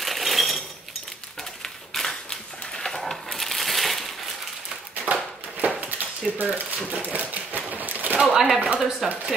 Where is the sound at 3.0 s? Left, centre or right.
Centre.